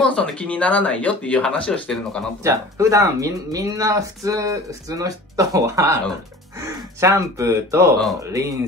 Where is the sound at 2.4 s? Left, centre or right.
Centre.